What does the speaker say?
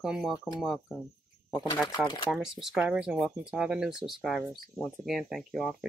Welcome, welcome, welcome. Welcome back to all the former subscribers and welcome to all the new subscribers. Once again, thank you all for